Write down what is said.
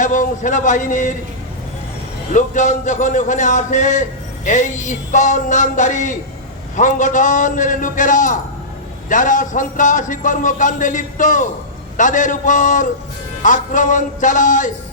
এবং সেনাবাহিনীর লোকজন যখন ওখানে আসে, এই ইসকন নামধারী সংগঠনের লোকেরা যারা সন্ত্রাসী কর্মকাণ্ডে লিপ্ত তাদের উপর আক্রমণ চালায়।